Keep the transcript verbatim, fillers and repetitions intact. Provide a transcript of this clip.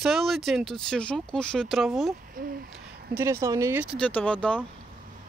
Целый день тут сижу, кушаю траву. Интересно, у нее есть где-то вода?